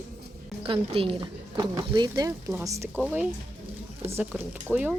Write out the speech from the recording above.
Контейнер круглий йде, пластиковий, з закруткою.